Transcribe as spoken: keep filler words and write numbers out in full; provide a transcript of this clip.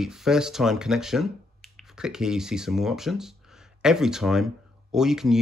First time connection, if you click here, you see some more options. Every time, or you can